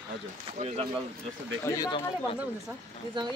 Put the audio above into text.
हजुर, यो जङ्गल जस्तो देखियो। यो जङ्गलले भन्दा हुन्छ सर, यो जङ्गल।